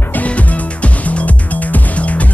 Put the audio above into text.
(no speech)